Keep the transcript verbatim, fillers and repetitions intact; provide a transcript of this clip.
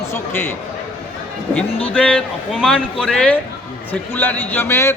খেয়ে হিন্দুদের অপমান করে সেকুলারিজমের।